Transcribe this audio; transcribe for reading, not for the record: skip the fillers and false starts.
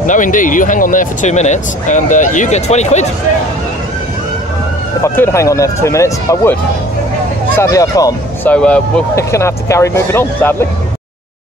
No, indeed. You hang on there for 2 minutes and you get 20 quid. If I could hang on there for 2 minutes, I would. Sadly, I can't. So we're going to have to carry moving on, sadly.